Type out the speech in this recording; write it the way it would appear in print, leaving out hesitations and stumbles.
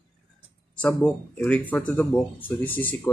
Sa book, you refer to the book. So this is equal